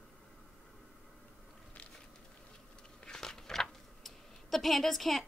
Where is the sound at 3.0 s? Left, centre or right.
Centre.